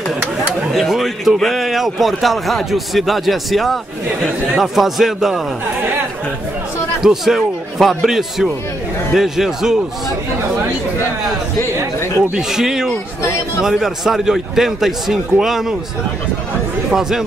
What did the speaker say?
Muito bem, é o Portal Rádio Cidade S.A., na fazenda do seu Fabrício de Jesus, o bichinho, no aniversário de 85 anos, fazendo.